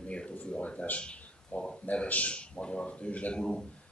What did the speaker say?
Méltó főhajtás a neves magyar tőzsdeguru.